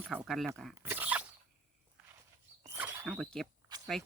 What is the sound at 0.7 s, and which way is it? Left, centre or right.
Dog, centre.